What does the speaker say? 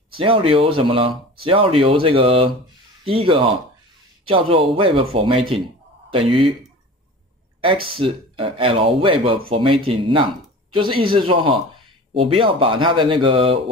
只要留什么呢？只要留这个第一个哈，叫做 Web Formatting 等于 XL Web Formatting None，就是意思说哈，我不要把它的那个。